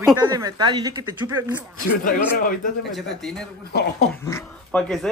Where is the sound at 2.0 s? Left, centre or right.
Left.